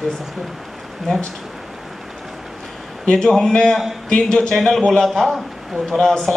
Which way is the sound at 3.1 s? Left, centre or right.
Centre.